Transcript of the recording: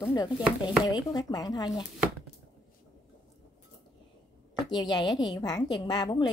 Cũng được hết trơn, tùy theo ý của các bạn thôi nha. Cái chiều dày thì khoảng chừng 3-4 ly.